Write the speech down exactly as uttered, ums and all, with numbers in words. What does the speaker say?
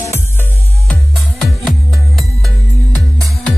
(no speech)